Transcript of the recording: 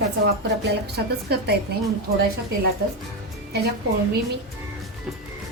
त्याचा वापर आपल्याला कशातच करता येत नाही, म्हणून थोड्याशा तेलातच ह्याच्या कोळंबी मी.